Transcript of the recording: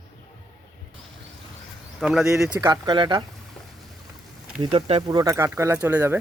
তো আমরা দিয়ে দিচ্ছি কাঠকয়লাটা, ভিতরটায় পুরোটা কাঠকয়লা চলে যাবে।